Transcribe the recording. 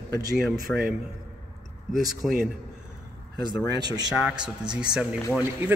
A GM frame this clean. Has the Rancho shocks with the Z71. Even